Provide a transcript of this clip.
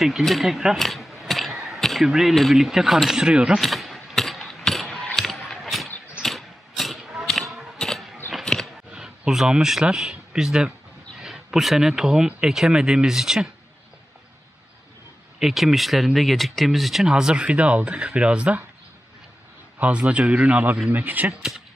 Şekilde tekrar gübre ile birlikte karıştırıyorum. Uzamışlar. Biz de bu sene tohum ekemediğimiz için, ekim işlerinde geciktiğimiz için hazır fide aldık biraz da. Fazlaca ürün alabilmek için.